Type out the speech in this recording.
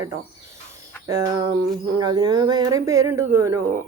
കേട്ടോ. അതിന് വേറെയും പേരുണ്ട് തോന്നുന്നു.